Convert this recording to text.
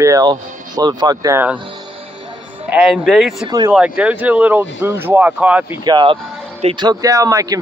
Slow the fuck down. And basically, like, there's your little bourgeois coffee cup. They took down my